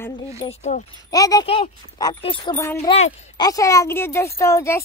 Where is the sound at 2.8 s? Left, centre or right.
Left.